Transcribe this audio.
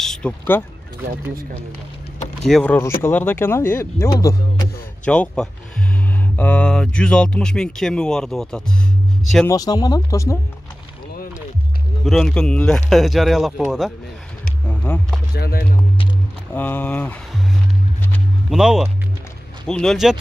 Ступка. 160 кеми бар. Евро ручкалар да экен, а? Эмне болду? Жабыкпы? 160 000 кеми бар деп атат. Сенин машинаң менен точно? Муну эме. Бирөөнүкүн эле жарыялап койбо да. Жагдайынан. Мынабу? Бул 07.